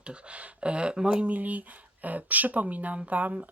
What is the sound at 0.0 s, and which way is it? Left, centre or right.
Speech, right.